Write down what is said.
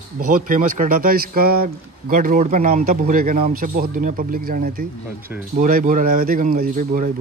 बहुत फेमस करड़ा था इसका, गढ़ रोड पे नाम था भूरे के नाम से, बहुत दुनिया पब्लिक जाने थी। अच्छा। भूरा ही भूरा रहे थी गंगा जी पे, भूरा ही।